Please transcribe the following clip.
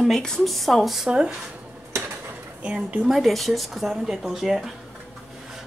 Make some salsa and do my dishes because I haven't did those yet.